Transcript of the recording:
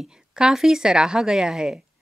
काफ़ी सराहा गया है।